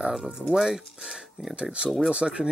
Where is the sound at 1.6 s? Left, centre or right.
Right.